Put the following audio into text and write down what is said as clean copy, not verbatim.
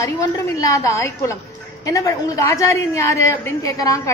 அறிவொன்றும் இல்லாத ஆய்க்குலம். என்ன உங்களுக்கு ஆச்சாரியன் யாரு அப்படின்னு கேக்குறான்.